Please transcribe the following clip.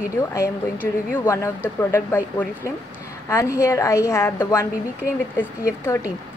Video I am going to review one of the product by Oriflame, and here I have the one BB cream with SPF 30.